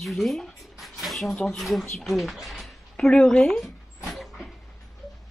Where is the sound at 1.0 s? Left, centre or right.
Centre.